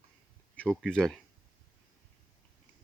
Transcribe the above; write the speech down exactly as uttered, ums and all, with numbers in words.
Çok güzel.